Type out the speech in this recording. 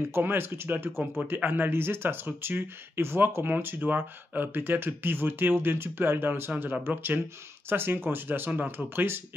Comment est-ce que tu dois te comporter, analyser ta structure et voir comment tu dois peut-être pivoter ou bien tu peux aller dans le sens de la blockchain. Ça, c'est une consultation d'entreprise.